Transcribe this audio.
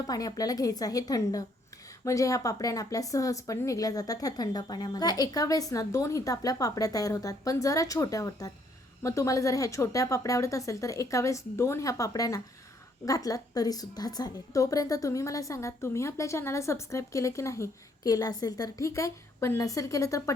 पाणी आपल्याला घ्यायचं आहे थंड, म्हणजे ह्या पापड्यांना आपल्या सहजपणे निघल्या जातात ह्या थंड पाण्यामध्ये. एका वेळेस ना दोन इथं आपल्या पापड्या तयार होतात, पण जरा छोट्या होतात. मग तुम्हाला जर ह्या छोट्या पापड्या आवडत असेल तर एका वेळेस दोन ह्या पापड्यांना घातलात तरीसुद्धा चालेल. तोपर्यंत तुम्ही मला सांगा, तुम्ही आपल्या चॅनलला सबस्क्राईब केलं की नाही? केलं असेल तर ठीक आहे, पण नसेल केलं तर.